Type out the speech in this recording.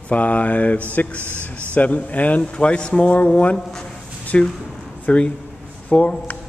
5, 6, 7, and twice more. 1, 2, 3, 4.